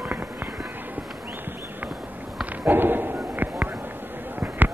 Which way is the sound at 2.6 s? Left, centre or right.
Right.